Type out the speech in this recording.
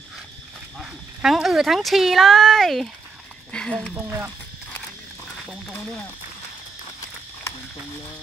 ทั้งอือทั้งฉี่เลย ตรงตรงเลยครับ ตรงตรงด้วยครับ ตรงเลย